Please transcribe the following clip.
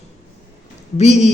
BE।